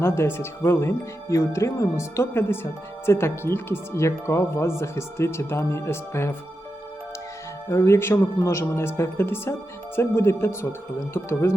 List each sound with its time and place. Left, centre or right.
0.0 s speech: left
7.7 s speech: left